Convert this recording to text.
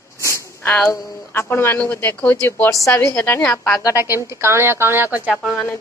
ଆଉ ଆପଣମାନଙ୍କୁ ଦେଖଉଛି, ବର୍ଷା ବି ହେଲାଣି ଆଉ ପାଗଟା କେମିତି କାଉଁଳିଆ କାଉଁଳିଆ କରିଛି ଆପଣମାନେ।